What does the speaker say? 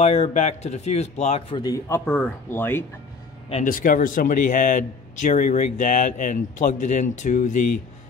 Wire back to the fuse block for the upper light and discovered somebody had jerry-rigged that and plugged it into the